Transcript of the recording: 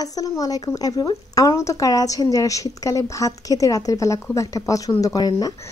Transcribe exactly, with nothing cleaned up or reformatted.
আসসালামু আলাইকুম এভরিওয়ান। আমার মতো কারা আছেন যারা শীতকালে ভাত খেতে রাতের বেলা খুব একটা পছন্দ করেন না?